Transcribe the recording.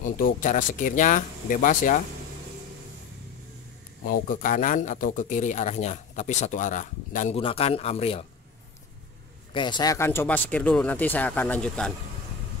Untuk cara sekirnya bebas ya, mau ke kanan atau ke kiri arahnya, tapi satu arah, dan gunakan amril. Oke, saya akan coba sekir dulu, nanti saya akan lanjutkan.